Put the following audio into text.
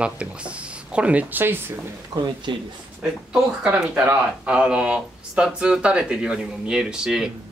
なってます。これめっちゃいいっすよね。これめっちゃいいです。で、遠くから見たらスタッズ打たれてるようにも見えるし、